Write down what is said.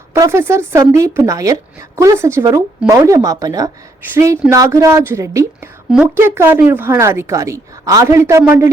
Professor Sandeep Nair, ಕುಲಸಚಿವರು ಮೌಲ್ಯಮಾಪನ, ಶ್ರೀ ನಾಗರಾಜ್ ರೆಡ್ಡಿ, ಮುಖ್ಯ ಕಾರ್ಯನಿರ್ವಹಣಾಧಿಕಾರಿ, ಆಡಳಿತ ಮಂಡಳಿ.